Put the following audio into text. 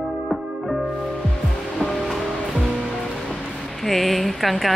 OK，刚刚。